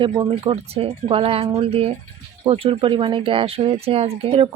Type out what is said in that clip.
বমি করছে, গলায় আঙুল দিয়ে প্রচুর পরিমাণে গ্যাস হয়েছে আজকে। এরকম।